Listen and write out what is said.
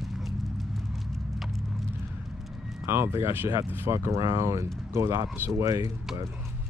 I don't think I should have to fuck around and go the opposite way, but.